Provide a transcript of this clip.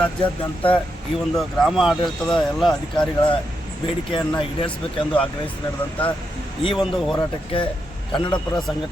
ರಾಜ್ಯಾದ್ಯಂತ ಈ ಒಂದು ಗ್ರಾಮ ಆಡಳಿತದ ಎಲ್ಲ ಅಧಿಕಾರಿಗಳ ಬೇಡಿಕೆಯನ್ನು ಈಡೇರಿಸಬೇಕೆಂದು ಆಗ್ರಹಿಸಿ ನಡೆದಂಥ ಈ ಒಂದು ಹೋರಾಟಕ್ಕೆ ಕನ್ನಡ ಪರ ಸಂಘಟನೆ.